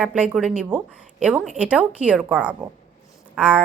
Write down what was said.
Apply করে নিব এবং এটাও কিওর করাবো। আর